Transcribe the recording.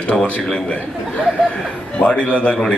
ಎಷ್ಟೋ ವರ್ಷಗಳ ಹಿಂದೆ. ಮಾಡಿಲ್ಲ ಅಂದಾಗ ನೋಡಿ.